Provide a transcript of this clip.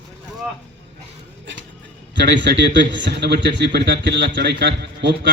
चढाईसाठी येतोय 6 number Jersey परिधान केलेला चढाईकार ओमकार.